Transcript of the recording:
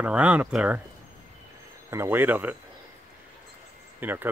Around up there, and the weight of it, you know, because